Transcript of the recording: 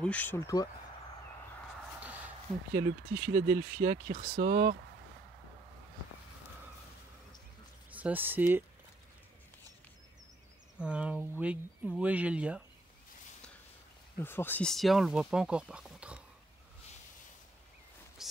Ruche sur le toit. Donc il y a le petit Philadelphia qui ressort. Ça c'est un Weigela. Le Forsythia, on le voit pas encore par contre.